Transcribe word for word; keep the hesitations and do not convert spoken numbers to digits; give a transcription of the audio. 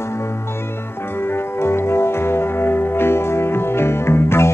(no speech)